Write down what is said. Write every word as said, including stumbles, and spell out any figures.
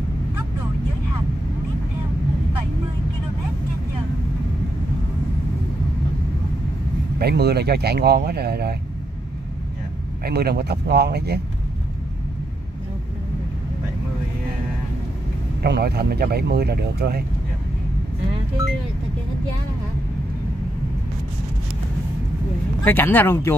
Tốc độ giới hạn tiếp theo bảy mươi ki lô mét trên giờ. bảy mươi là cho chạy ngon quá rồi rồi. Dạ. bảy mươi là một tốc ngon đấy chứ. bảy mươi trong nội thành mà cho bảy mươi là được rồi. Dạ. À cái cái thánh giá đó hả? Cái cảnh ra trong chùa.